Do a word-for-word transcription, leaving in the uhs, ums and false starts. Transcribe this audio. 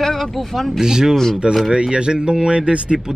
Juro, estás a ver? E a gente não é desse tipo.